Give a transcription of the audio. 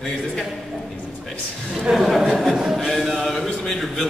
Think it's this guy? He's in space. And who's the major villain?